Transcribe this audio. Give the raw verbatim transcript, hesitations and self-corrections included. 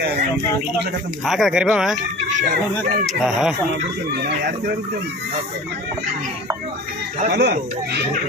ಹಾಕದ ಕರಿಬೇವ. ಹಾಂ ಹಾಂ.